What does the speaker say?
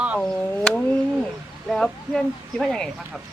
โอ้ แล้วเพื่อนคิดว่ายังไงบ้างครับ